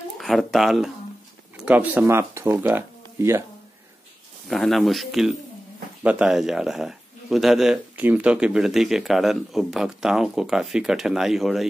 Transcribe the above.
हड़ताल कब समाप्त होगा यह कहना मुश्किल बताया जा रहा है। उधर कीमतों की वृद्धि के कारण उपभोक्ताओं को काफ़ी कठिनाई हो रही।